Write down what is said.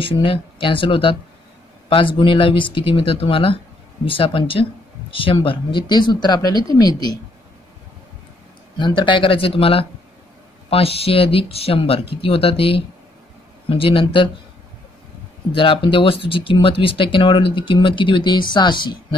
शून्य कॅन्सल होतात. 5 गुणिला 20 किती मिळतं तुम्हाला? 20 पंच 100, म्हणजे तेच उत्तर आपल्याला इथे मिळते. नंतर काय करायचं आहे तुम्हाला? 500 अधिक 100 किती होतात हे? म्हणजे नंतर जर आपण त्या वस्तूची किंमत 20% वाढवली तर किंमत किती होते? 600.